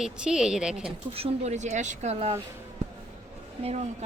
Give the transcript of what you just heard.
দিচ্ছি, এই যে দেখেন। খুব সুন্দর, এই যে ash colour, maroon.